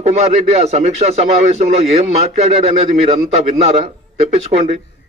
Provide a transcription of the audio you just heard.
కుమార్ రెడ్డి ఆ సమీక్షా సమావేశంలో ఏం మాట్లాడాడు అనేది మీరంతా విన్నారా? తెప్పించుకోండి.